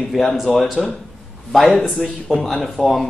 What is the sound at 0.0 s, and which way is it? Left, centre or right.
A man's voice, centre.